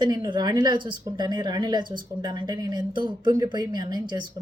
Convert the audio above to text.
నిన్ను రాణిలా చూసుకుంటానే, రాణిలా చూసుకుంటానంటే నేను ఎంతో ఉప్పొంగిపోయి మీ అన్నయ్యని చేసుకున్నాను.